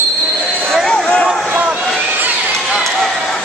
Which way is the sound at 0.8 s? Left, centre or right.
Centre.